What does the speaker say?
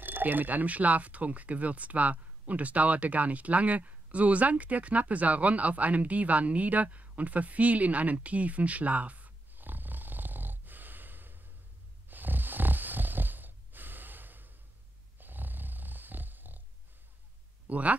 Der mit einem Schlaftrunk gewürzt war, und es dauerte gar nicht lange, so sank der knappe Saron auf einem Divan nieder und verfiel in einen tiefen Schlaf.